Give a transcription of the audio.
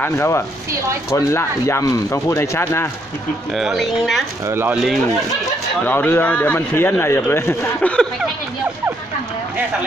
านเขาอะ คนละยำต้องพูดให้ชัดนะ รอลิงนะ เออรอลิง รอเรือเดี๋ยวมันเพี้ยนนะอย่าไป ไปแค่อย่างเดียวสั่งแล้ว